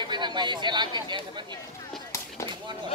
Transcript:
ไม่เสียหลัก เสียสมาธิ